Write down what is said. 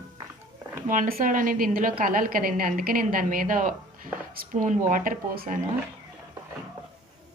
వంట సోడా అనేది ఇందులో కలాలి కదండి, అందుకే నేను దాని మీద స్పూన్ వాటర్ పోసాను.